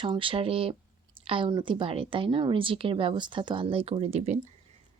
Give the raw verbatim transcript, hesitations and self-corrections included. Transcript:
সংসারে আয় উন্নতি বাড়ে, তাই না? রিজিকের ব্যবস্থা তো আল্লাহ করে দিবেন।